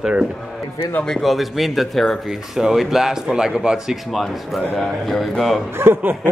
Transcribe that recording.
Therapy. In Finland we call this winter therapy, so it lasts for like about 6 months, but here we go.